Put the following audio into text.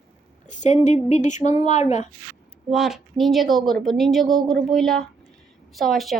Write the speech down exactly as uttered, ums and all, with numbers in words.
Senin bir düşmanın var mı? Var. Ninjago grubu. Ninjago grubuyla savaşacağım.